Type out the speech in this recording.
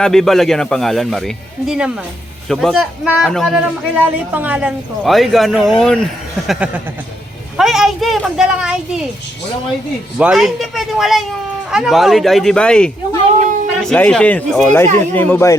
Sabi ba lagyan ng pangalan, Marie? Hindi naman. So, Basta para lang makilala yung pangalan ko. Ay, ganoon. Hoy, ID! Magdala ka ID. Walang ID. Valid, Ay, hindi pwedeng wala yung ano. Valid ID bay. Yung License. Oh, license ni mobile.